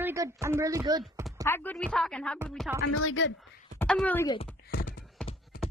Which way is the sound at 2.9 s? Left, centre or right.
Left.